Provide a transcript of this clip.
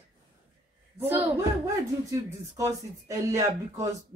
But So- why didn't you discuss it earlier? Because